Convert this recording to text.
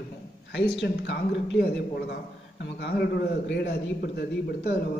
இருக்கும். High strength காங்கிரீட்லேயும் அதே போல் தான். நம்ம காங்கிரீட்டோட கிரேடை அதிகப்படுத்த அதிகப்படுத்த அதில்.